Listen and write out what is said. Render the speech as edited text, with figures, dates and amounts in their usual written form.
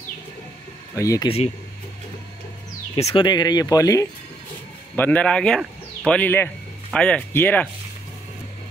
और ये किसको देख रही है पॉली? बंदर आ गया। पॉली ले आ जा, ये रहा।